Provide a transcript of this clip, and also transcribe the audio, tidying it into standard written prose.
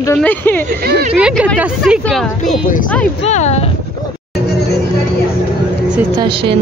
¿Entendés? Bianca está seca. Ay, pa. Se está yendo.